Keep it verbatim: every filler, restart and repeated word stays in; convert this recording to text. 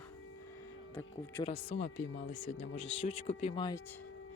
Таку вчора сома піймали, сьогодні, може, щучку піймають.